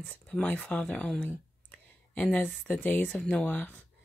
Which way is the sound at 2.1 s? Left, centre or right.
Left.